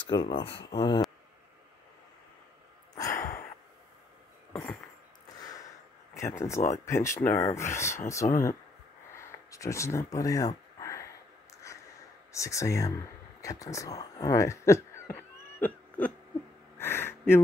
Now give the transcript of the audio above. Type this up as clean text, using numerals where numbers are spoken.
Good enough. Captain's log, pinched nerve. That's all right. Stretching that body out. 6 a.m. Captain's log. All right. You.